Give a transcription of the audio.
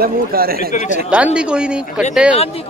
دند ہی کوئی نہیں، کٹے۔